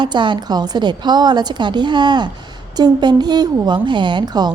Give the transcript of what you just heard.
อาจารย์ของเสด็จพ่อรัชกาลที่ 5 จึงเป็นที่หวงแหนของ